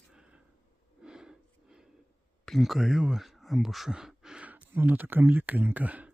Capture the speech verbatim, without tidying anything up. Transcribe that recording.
Пінка Еви або що. Ну, вона така м'якенька.